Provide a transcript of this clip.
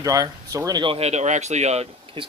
Dryer. So we're going to go ahead, or actually his